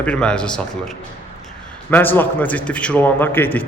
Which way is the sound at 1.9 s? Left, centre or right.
Centre.